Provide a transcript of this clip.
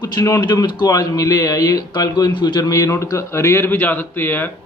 कुछ नोट जो मुझको आज मिले हैं, ये कल को इन फ्यूचर में ये नोट रेयर भी जा सकते हैं।